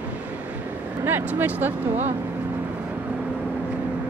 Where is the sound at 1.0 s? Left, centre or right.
Right.